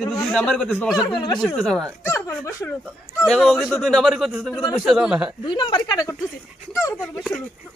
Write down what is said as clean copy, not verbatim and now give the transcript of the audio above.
কিন্তু দুই নাম্বার করতেছে তোমার সাথে, তুমি কিন্তু বুঝতেছো না। তোর ভালোবাসা। দেখো, ও কিন্তু দুই নাম্বারই করতেছে, তুমি কিন্তু বুঝতেছো না। দুই নম্বরই কাটা করতেছি, তোর ভালোবাসা।